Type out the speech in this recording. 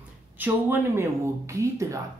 54 में वो गीत गाते।